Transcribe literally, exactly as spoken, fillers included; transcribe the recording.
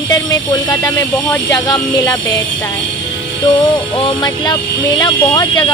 Winter में कोलकाता में बहुत जगह मेला बैठता है, तो ओ, मतलब मेला बहुत जगह।